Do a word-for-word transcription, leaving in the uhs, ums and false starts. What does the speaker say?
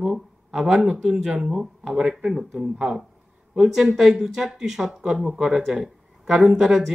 আবার নতুন জন্ম, আবার একটা নতুন ভাব। বলছেন তাই দু চারটি সৎকর্ম করা যায়, কারণ তারা যে।